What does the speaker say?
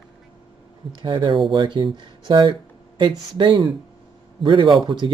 Okay, they're all working. So it's been really well put together.